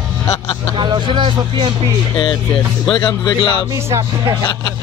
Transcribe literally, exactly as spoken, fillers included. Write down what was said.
Καλώς ήρθατε στο τι εμ πι. Έτσι, έτσι. Welcome to the club. Γαμίσατε.